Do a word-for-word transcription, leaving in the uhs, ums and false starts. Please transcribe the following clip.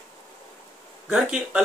घर की।